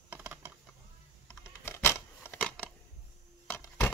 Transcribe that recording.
(no speech)